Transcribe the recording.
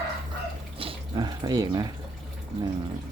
อ่ะพระเอกนะ หนึ่ง